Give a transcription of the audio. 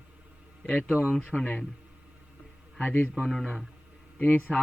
এতেও অংশ নেন। হাদিস বর্ণনা। তিনি।